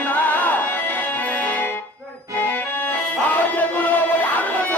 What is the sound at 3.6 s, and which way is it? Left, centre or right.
Music, left.